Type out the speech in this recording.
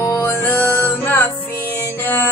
All of my fear.